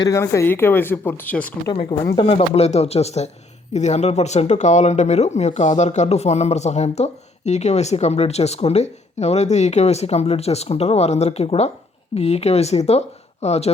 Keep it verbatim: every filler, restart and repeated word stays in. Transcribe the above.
మీరు కనుక ఈకేవైసీ పూర్తి చేసుకుంటే మీకు వెంటనే డబ్బులు అయితే వచ్చేస్తాయి. ఇది హండ్రెడ్ పర్సెంట్. కావాలంటే మీరు మీ యొక్క ఆధార్ card, phone number సహాయంతో ఈకేవైసీ కంప్లీట్ చేసుకోండి. ఎవరైతే ఈకేవైసీ కంప్లీట్ చేసుకుంటారో వారందరికీ కూడా ఈ ఈకేవైసీతో.